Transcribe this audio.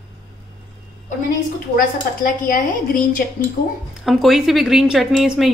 और मैंने इसको थोड़ा सा पतला किया है ग्रीन चटनी को। हम कोई सी भी ग्रीन चटनी इसमें।